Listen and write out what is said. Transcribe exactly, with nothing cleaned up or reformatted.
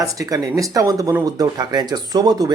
याच ठिकाणी निष्ठावंत म्हणून उद्धव ठाकरे यांच्या सोबत उभे.